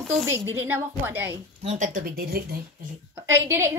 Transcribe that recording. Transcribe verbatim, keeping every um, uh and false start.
Tubig, dili na makuha di ay. Ang tagtubig dili day. Dili. Ay, dili.